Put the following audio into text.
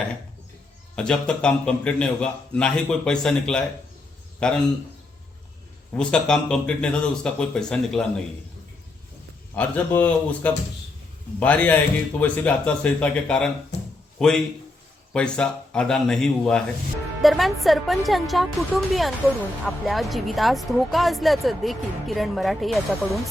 है और जब तक काम कंप्लीट नहीं होगा, ना ही कोई पैसा निकला है, कारण उसका काम कंप्लीट नहीं था तो उसका कोई पैसा निकला नहीं है। और जब उसका बारी आएगी तो वैसे भी आचार संहिता के कारण कोई पैसा अदा नहीं हुआ है। दरम्यान सरपंचांच्या कुटुंबियांकडून आपल्या जीवितास धोका असल्याचं देखील किरण मराठे याच्याकडून.